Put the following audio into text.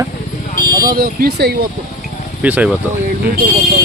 ಅದಾದ piece 50. Piece 50. 2 metre ಬರ್ತವೆ.